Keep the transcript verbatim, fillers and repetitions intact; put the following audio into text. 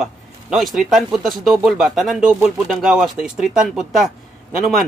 No, streetan pud ta sa double ba? Tanan double pud ang gawas ta, streetan pud ta. Ngano man?